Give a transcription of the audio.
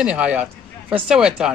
نهايات، فاستويت.